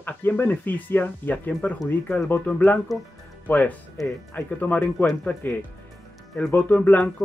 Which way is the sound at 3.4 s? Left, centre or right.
Left.